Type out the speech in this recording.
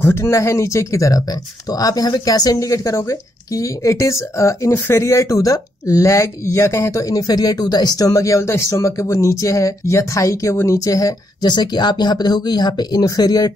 घुटना है नीचे की तरफ है। तो आप यहाँ पे कैसे इंडिकेट करोगे कि it is inferior to the leg, या कहें तो inferior to the stomach, या बोलते स्टोमक के वो नीचे है या थाई के वो नीचे है। जैसे कि आप यहाँ पे देखोगे यहाँ पे इन्फेरियर।